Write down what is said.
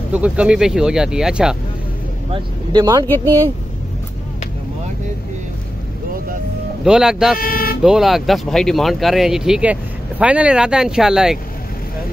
तो कुछ कमी पेशी हो जाती है। अच्छा, डिमांड कितनी है? 2,10,000, 2,10,000 भाई डिमांड कर रहे हैं जी, ठीक है। फाइनल इरादा इंशाअल्लाह एक।